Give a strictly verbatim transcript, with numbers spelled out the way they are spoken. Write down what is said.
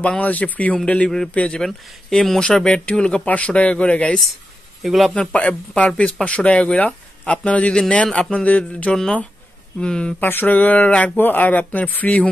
বাংলাদেশে free home delivery পেয়ে যাবেন। এই মশার ব্যাটটি হলো পাঁচশো টাকা করে গাইস, এগুলো আপনার পার পিস পাঁচশো টাকা করে। আপনারা যদি নেন আপনাদের জন্য পাঁচশো টাকা করে রাখবো, আর আপনার ফ্রি হোম।